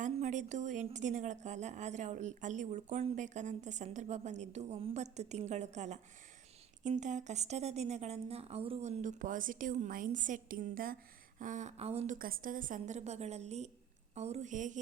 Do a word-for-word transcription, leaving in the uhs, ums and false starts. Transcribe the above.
Plan ಮಾಡಿದ್ದು ಎಂಟು ದಿನಗಳ ಕಾಲ, ಆದರೆ ಅವ್ರು ಅಲ್ಲಿ ಉಳ್ಕೊಳ್ಬೇಕಾದಂಥ ಸಂದರ್ಭ ಬಂದಿದ್ದು ಒಂಬತ್ತು ತಿಂಗಳ ಕಾಲ. ಇಂತಹ ಕಷ್ಟದ ದಿನಗಳನ್ನು ಅವರು ಒಂದು ಪಾಸಿಟಿವ್ ಮೈಂಡ್ಸೆಟ್ಟಿಂದ ಆ ಒಂದು ಕಷ್ಟದ ಸಂದರ್ಭಗಳಲ್ಲಿ ಅವರು ಹೇಗೆ.